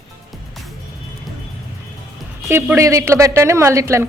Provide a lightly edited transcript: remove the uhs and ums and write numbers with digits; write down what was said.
ఇప్పుడు ఇది ఇట్లా పెట్టండి, మళ్ళీ ఇట్లా.